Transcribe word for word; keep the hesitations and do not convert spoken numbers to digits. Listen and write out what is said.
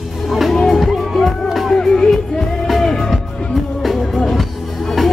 I didn't think it would be easy. No, but I